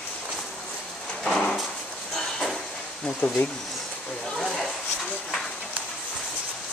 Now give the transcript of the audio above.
May tubig.